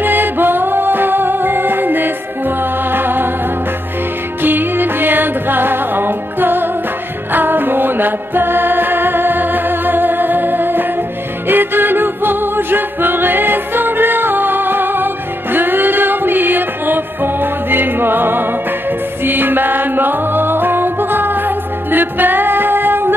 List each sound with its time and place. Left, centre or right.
0.0 s music: right
4.4 s music: right